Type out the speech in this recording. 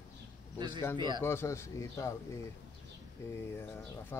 Buscando cosas y tal. Y la